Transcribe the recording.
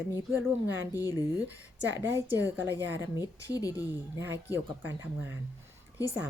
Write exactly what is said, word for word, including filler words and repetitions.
มีเพื่อนร่วมงานดีหรือจะได้เจอกัลยาณมิตรที่ดีๆนะคะเกี่ยวกับการทำงาน ที่สา